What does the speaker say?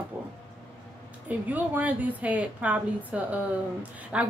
If you're wearing this hat probably to like